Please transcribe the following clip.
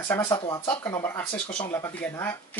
SMS atau WhatsApp ke nomor akses 0836.